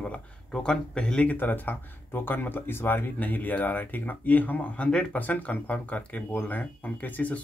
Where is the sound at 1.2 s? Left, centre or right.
Left.